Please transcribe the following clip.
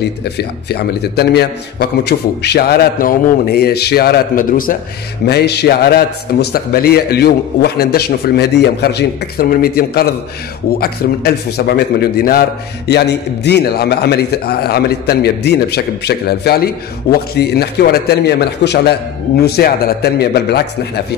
في عملية التنمية. وراكم تشوفوا شعاراتنا عموما هي شعارات مدروسة، ما هي شعارات مستقبلية. اليوم وإحنا ندشنوا في المهدية مخرجين أكثر من 200 قرض وأكثر من 1700 مليون دينار. يعني بدينا عملية التنمية، بدينا بشكلها الفعلي. وقت اللي نحكيو على التنمية ما نحكوش على نساعد على التنمية، بل بالعكس نحن في.